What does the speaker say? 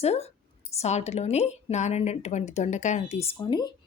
సాల్ట్లోని నాననటువంటి దొండకాయలను తీసుకొని.